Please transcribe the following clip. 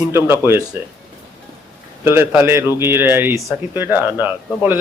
সিমটমটা কয়েছে, তাহলে তাহলে রোগীর ইচ্ছাকৃত এটা না, তো বলে।